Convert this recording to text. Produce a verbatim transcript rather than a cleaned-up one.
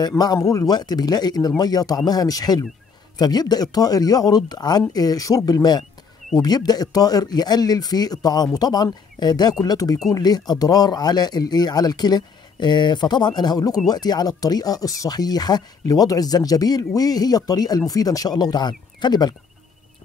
مع مرور الوقت بيلاقي ان المية طعمها مش حلو، فبيبدا الطائر يعرض عن شرب الماء، وبيبدا الطائر يقلل في الطعام، وطبعا ده كلته بيكون له اضرار على الايه على الكلى. فطبعا أنا هقول لكم دلوقتي على الطريقة الصحيحة لوضع الزنجبيل، وهي الطريقة المفيدة ان شاء الله تعالى. خلي بالكم.